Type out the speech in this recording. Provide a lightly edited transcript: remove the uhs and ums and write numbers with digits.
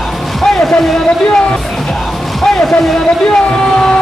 Ahí está llegando, tío. Ahí está llegando, tío.